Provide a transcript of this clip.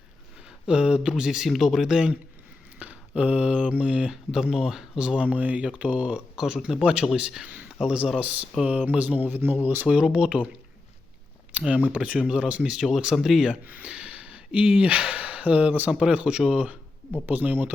Друзі, всім добрий день. Ми давно з вами, як то кажуть, не бачились, але зараз ми знову відновили свою роботу. Ми працюємо зараз в місті Олександрія. І насамперед хочу познайомити.